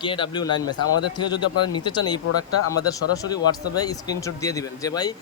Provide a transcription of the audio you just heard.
KW9 max. আমাদের থেকে যদি আপনারা নিতে চান এই প্রোডাক্টটা, আমাদের সরাসরি হোয়াটসঅ্যাপে স্ক্রিনশট দিয়ে দিবেন যে ভাই।